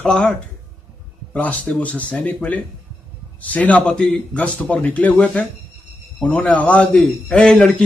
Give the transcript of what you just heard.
खड़ाहट है। रास्ते में उसे सैनिक मिले, सेनापति गश्त पर निकले हुए थे। उन्होंने आवाज दी, ए लड़की।